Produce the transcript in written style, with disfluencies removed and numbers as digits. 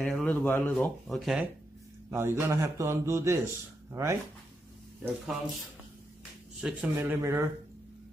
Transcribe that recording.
Little by little, okay. Now you're gonna have to undo this, all right? Here comes 6 millimeter.